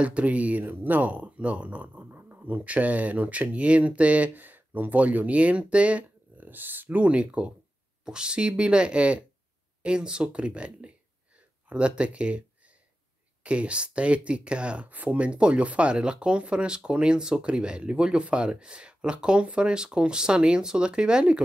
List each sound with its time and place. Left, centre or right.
0.0 s speech: right
4.4 s a sound: right
4.9 s speech: right
6.4 s speech: right
7.0 s speech: right
14.9 s speech: right
15.9 s speech: right